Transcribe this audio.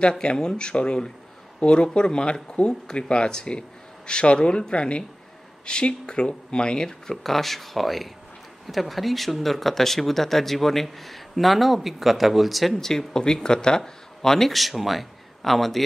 কেমন সরল, ওর ওপর মার খুব কৃপা আছে, সরল প্রাণে শীঘ্র মায়ের প্রকাশ হয়। এটা ভারী সুন্দর কথা। শিবুদা তার জীবনে নানা অভিজ্ঞতা বলছেন, যে অভিজ্ঞতা অনেক সময় আমাদের।